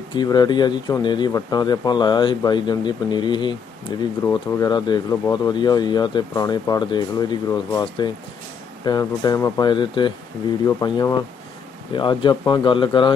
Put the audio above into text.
کی ورائٹی آ جی جھونے دی۔ وٹاں تے آپاں لایا سی، 22 دن دی پنیری سی۔ جیہدی گروتھ وغیرہ دیکھ لو، بہت ودھیا ہوئی آ تے پرانے پارٹ دیکھ لو ایہدی گروتھ واسطے۔ Time to time آپاں ایہدے تے ویڈیو پائیاں وا تے اج آپاں گل کراں گے۔